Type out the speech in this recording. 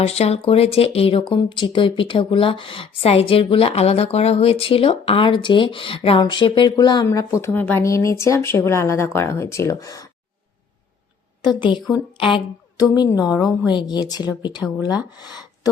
জাল করে যে এইরকম চিতই পিঠাগুলা সাইজেরগুলো আলাদা করা হয়েছিল, আর যে রাউন্ড শেপেরগুলো আমরা প্রথমে বানিয়ে নিয়েছিলাম সেগুলো আলাদা করা হয়েছিল। তো দেখুন একদমই নরম হয়ে গিয়েছিল পিঠাগুলা। তো।